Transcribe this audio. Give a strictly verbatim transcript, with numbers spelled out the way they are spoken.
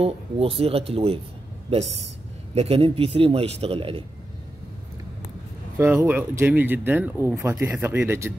وصيغة ال WAV بس، لكن إم بي ثري ما يشتغل عليه. فهو جميل جدا ومفاتيحه ثقيلة جدا.